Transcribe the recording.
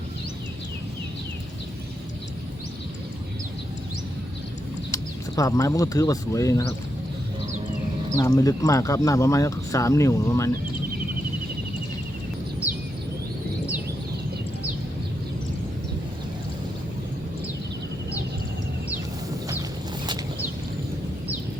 สภาพไม้มันก็ถือว่าสวยนะครับ น้ำไม่ลึกมากครับน้ำประมาณสัก3 นิ้วประมาณนี้